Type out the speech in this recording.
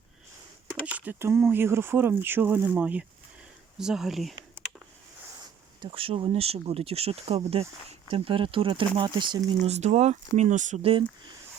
Бачите, тому гігрофорам нічого немає взагалі. Так що вони ще будуть. Якщо така буде температура триматися мінус 2, мінус 1,